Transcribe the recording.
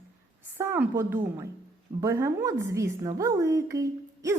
Сам подумай, бегемот, звісно, великий і